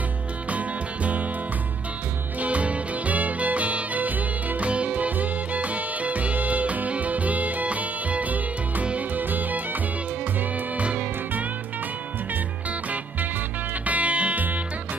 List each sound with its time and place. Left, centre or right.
0.5 s music: right
2.4 s music: right
10.8 s music: right
13.8 s music: right